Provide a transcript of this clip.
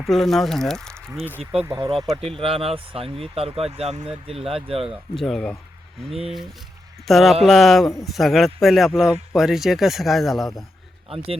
आपलं नाव सांगा. मी दीपक भाऊराव पाटील, राहणार सांगवी, तालुका जामनेर, जिल्हा जळगाव. जळगाव. मी तर आपला सगळ्यात पहिले आपला परिचय कसा काय झाला होता? आमचे.